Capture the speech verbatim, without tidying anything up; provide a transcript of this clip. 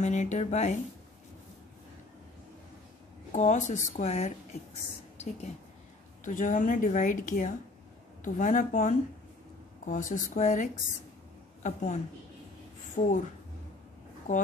Denominator by cos square x, ठीक है। तो जब हमने डिवाइड किया तो one upon cos square x upon four.